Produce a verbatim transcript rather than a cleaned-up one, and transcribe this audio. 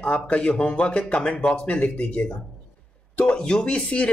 आपका ये होमवर्क है, कमेंट बॉक्स में लिख दीजिएगा। तो यूवीसी।